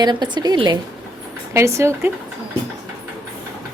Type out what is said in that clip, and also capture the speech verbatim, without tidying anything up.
ചേനപ്പച്ചടിയല്ലേ? കഴിച്ചു നോക്ക്.